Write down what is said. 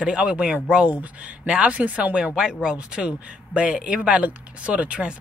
They always wearing robes. Now, I've seen some wearing white robes too, but everybody looked sort of transparent.